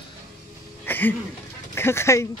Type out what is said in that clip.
Kakain.